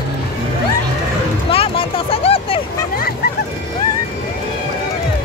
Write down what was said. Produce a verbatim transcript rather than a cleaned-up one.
Ma, mantap saja teh.